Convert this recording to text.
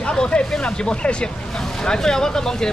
啊，无退冰，若是无退色。来，最后我阁问一个。